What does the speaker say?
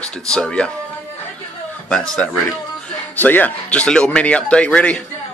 So yeah, that's that really. So yeah, just a little mini update really.